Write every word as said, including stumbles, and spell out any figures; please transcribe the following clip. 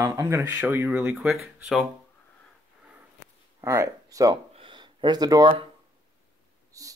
Um, I'm gonna show you really quick. So, all right, so here's the door.